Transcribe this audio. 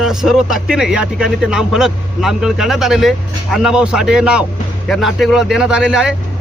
सर्व ताकदीने या ठिकाणी ते नामफलक नामकरण करण्यात आलेले. अण्णाभाऊ साठे हे नाव या नाट्यगृहाला देण्यात आलेले आहे.